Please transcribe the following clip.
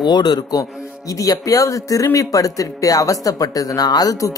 ஓடு இருக்கும். இது எப்பயாவது திரும்பி படுத்துட்டு அவஸ்தைப்பட்டதுன்னா அதை தூக்கி.